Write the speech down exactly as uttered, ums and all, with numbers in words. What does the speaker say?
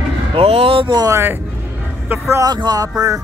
Oh boy, the frog hopper.